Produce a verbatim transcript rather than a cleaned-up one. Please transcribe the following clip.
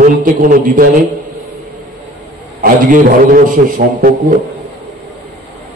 বলতে কোনো দ্বিধা নেই। আজকে ভারতবর্ষের সম্পর্ক।